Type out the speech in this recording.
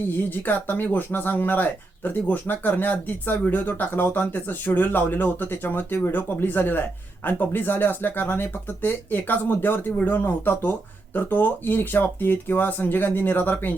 ही जी काय आता मी घोषणा सांगणार आहे, तर ती घोषणा करण्याआधीचा व्हिडिओ तो टाकला होता आणि त्याचं शेड्यूल लावलेलं होतं, त्याच्यामुळे ते व्हिडिओ पब्लिश झालेला आहे. आणि पब्लिश झाले असल्या कारणाने फक्त ते एकाच मुद्द्यावरती व्हिडिओ नव्हता तो, तर तो ई रिक्षा बाबतीत किंवा संजय गांधी निराधार पेन्शन.